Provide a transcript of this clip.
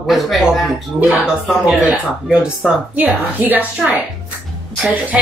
That's very bad. You will understand more better. You understand? Yeah, you guys try it.